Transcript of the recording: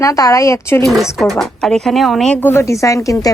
না, তারাই actually miss করবা। আর এখানে অনেকগুলো ডিজাইন কিন্তু।